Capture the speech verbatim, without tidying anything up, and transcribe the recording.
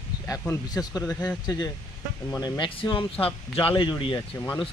এখন বিশেষ করে দেখা যাচ্ছে যে মানে ম্যাক্সিমাম সাপ জালে জড়িয়ে যাচ্ছে মানুষ।